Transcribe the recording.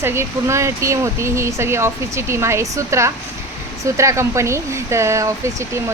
सगळी पूर्ण टीम होती. ही सगळी ऑफिसची टीम आहे, सूत्रा सूत्रा कंपनी. तर ऑफिसची टीम.